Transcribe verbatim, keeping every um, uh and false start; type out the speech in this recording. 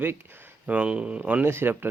এবং অন্য সিরাপটা।